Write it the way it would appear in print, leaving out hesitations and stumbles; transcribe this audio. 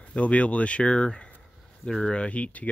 They'll be able to share their heat together.